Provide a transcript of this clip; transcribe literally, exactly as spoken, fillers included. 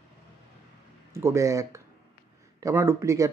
গ' বেক। আপোনাৰ ডুপ্লিকেট।